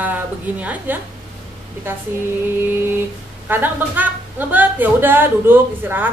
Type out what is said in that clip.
Begini aja, dikasih kadang bengkak ngebet ya udah duduk istirahat.